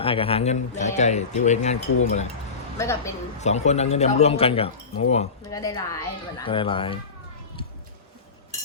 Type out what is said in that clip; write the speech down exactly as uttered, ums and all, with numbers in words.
อ้ายก็หาเงินขายไก่ติวเฮ็ดงานคู่มาแหละ มันก็เป็น สองคนเอาเงินเดือนร่วมกันกับโอ้ มันก็ได้หลายเวลา ก็ได้หลาย